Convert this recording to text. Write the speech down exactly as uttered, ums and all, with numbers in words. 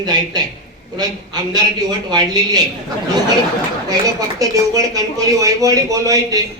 जायचं आहे. तुला आमदाराची वट वाढलेली आहे. देवगड पहिलं फक्त देवगड, कणकवली, वैभववाडी बोलवायचे.